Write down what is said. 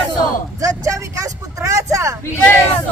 जतच्या विकास पुत्राचा.